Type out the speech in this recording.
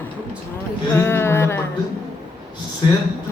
தெரிந்து கொள்ளப்பட்டு சேர்த்து.